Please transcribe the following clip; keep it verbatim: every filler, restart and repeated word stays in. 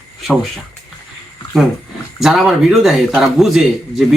সমস্যা। হুম, যারা আমার ভিডিও দেখে তারা বুঝে যে।